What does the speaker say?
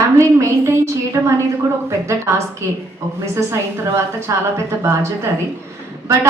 ఫ్యామిలీని మెయింటైన్ చేయడం అనేది కూడా ఒక పెద్ద టాస్కే. ఒక మిస్సెస్ అయిన తర్వాత చాలా పెద్ద బాధ్యత అది. బట్.